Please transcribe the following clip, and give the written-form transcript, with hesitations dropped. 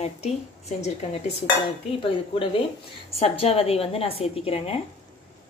செஞ்சுருக்கங்காட்டி சூப்பராக இருக்குது. இப்போ இது கூடவே சப்ஜா விதை வந்து நான் சேர்த்திக்கிறேங்க.